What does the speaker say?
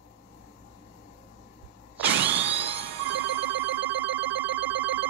(no speech)